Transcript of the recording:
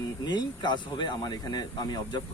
নিয়েই কাজ হবে আমার এখানে, আমি অবজার্ভ।